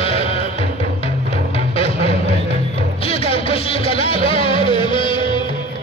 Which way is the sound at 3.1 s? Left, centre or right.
Left.